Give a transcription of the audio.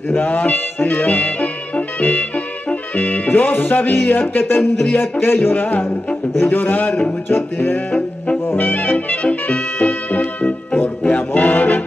Desgracia. Yo sabía que tendría que llorar y llorar mucho tiempo, porque amor.